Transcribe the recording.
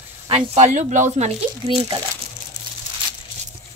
And పళ్ళు blouse మనకి green colour.